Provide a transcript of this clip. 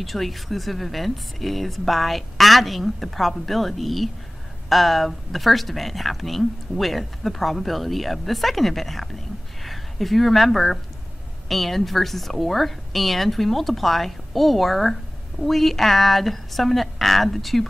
Mutually exclusive events is by adding the probability of the first event happening with the probability of the second event happening. If you remember, and versus or, and we multiply, or we add. So I'm going to add the two